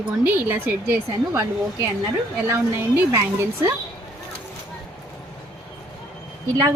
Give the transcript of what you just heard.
ఇదిగోండి, ఇలా సెట్ చేశాను. వాళ్ళు ఓకే అన్నారు. ఎలా ఉన్నాయండి బ్యాంగిల్స్? ఇలా.